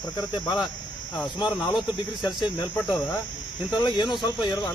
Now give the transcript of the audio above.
ಪ್ರಖರತೆ ಬಹಳ ಸುಮಾರು 40 ಡಿಗ್ರಿ ಸೆಲ್ಸಿಯಸ್ ಮೇಲ್ಪಟ್ಟದ. ಇಂಥದ್ರೊಳಗೆ ಏನೋ ಸ್ವಲ್ಪ.